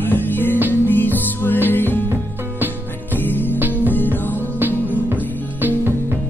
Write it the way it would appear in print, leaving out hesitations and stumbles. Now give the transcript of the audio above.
In this way, I give it all away.